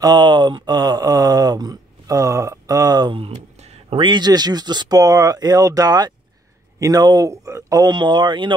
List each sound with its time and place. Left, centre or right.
0.0 s a sound: right
4.0 s speech: right
7.9 s speech: right